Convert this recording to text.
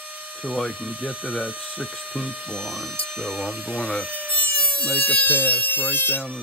till I can get to that 16th line. So I'm going to make a pass right down the